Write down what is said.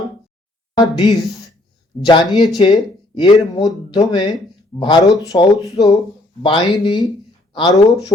ফার্নান্ডিজ জানিয়েছে, এর মাধ্যমে ভারত সশস্ত্র বাহিনী আরও।